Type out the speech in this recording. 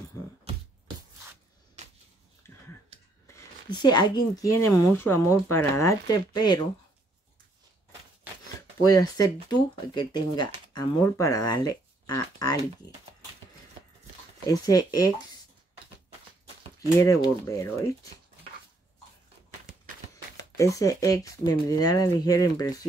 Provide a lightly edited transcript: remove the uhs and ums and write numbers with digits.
Dice, alguien tiene mucho amor para darte, pero puede ser tú el que tenga amor para darle a alguien. Ese ex quiere volver, ¿oíste? Ese ex me da la ligera impresión.